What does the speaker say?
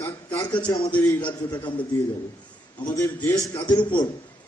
কার কাছে আমাদের এই রাজ্যটাকে আমরা দিয়ে যাব? আমাদের দেশ কাদের উপর?